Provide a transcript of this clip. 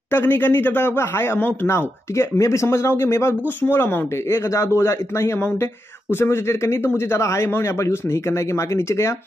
तक नहीं करनी जब तक आपका हाई अमाउंट ना हो, ठीक है। मैं भी समझ रहा हूँ कि मेरे पास बिल्कुल स्मॉल अमाउंट है, 1000 2000 इतना ही अमाउंट है, उसे मुझे ट्रेड करनी है, तो मुझे ज़्यादा हाई अमाउंट यहाँ पर यूज नहीं करना है कि मार्केट नीचे गया।